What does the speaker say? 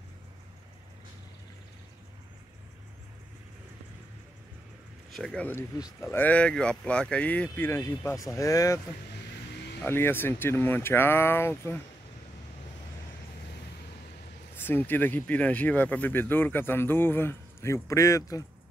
Chegada de Vista Alegre, ó, a placa aí, Pirangi passa reto. Ali é sentido Monte Alto. Sentido aqui Pirangi vai para Bebedouro, Catanduva, Rio Preto.